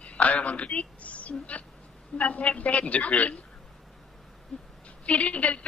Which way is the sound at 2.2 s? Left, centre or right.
Left.